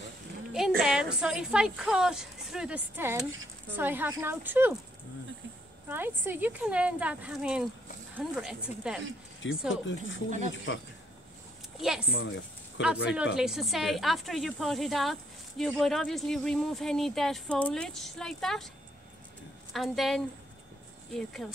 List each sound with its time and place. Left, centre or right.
0.5 s a woman's voice: centre
5.9 s speech: centre
9.7 s speech: left
11.8 s speech: centre
12.1 s speech: left
13.4 s speech: centre
19.7 s speech: centre